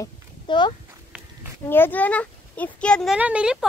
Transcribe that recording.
तो ये जो है ना, इसके अंदर ना मेरी।